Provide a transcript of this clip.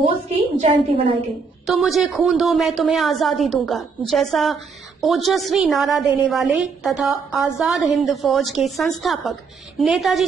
बोस की जयंती मनाई गई। तो मुझे खून दो मैं तुम्हें आजादी दूंगा जैसा ओजस्वी नारा देने वाले तथा आजाद हिंद फौज के संस्थापक नेताजी।